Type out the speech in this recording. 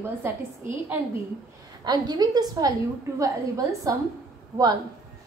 That is A and B, and giving this value to variable sum1.